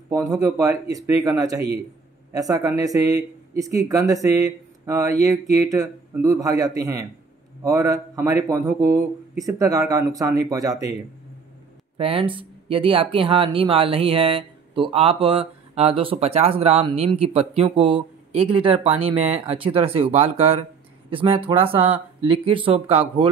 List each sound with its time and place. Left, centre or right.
0.1 s speech: centre
12.0 s speech: right